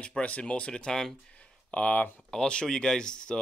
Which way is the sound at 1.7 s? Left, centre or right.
Left.